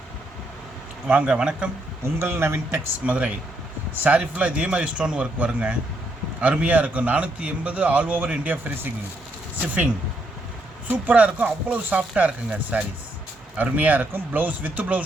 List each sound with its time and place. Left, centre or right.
1.0 s speech: centre
2.0 s speech: right
3.1 s a man's voice: right